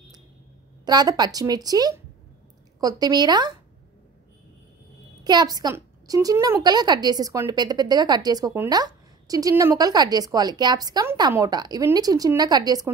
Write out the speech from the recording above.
తర్వాత పచ్చిమిర్చి, కొత్తిమీర, క్యాప్సికమ్ చిన్న చిన్న ముక్కలుగా కట్ చేసేసుకోండి. పెద్ద పెద్దగా కట్ చేసుకోకుండా చిన్న చిన్న ముక్కలు కట్ చేసుకోవాలి. క్యాప్సికమ్, టమోటా ఇవన్నీ చిన్న చిన్న కట్ చేసుకుంటే.